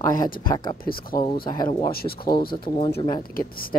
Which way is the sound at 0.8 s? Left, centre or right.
Left.